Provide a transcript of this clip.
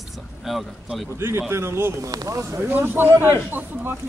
Evo ga, toliko. Podignite nam lovu malo.